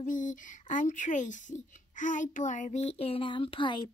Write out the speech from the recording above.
I'm Tracy. Hi, Barbie, and I'm Piper.